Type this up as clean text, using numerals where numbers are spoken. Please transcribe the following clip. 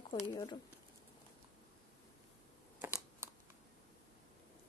Koyuyorum.